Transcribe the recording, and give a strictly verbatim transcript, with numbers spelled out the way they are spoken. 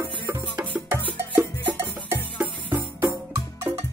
(no speech)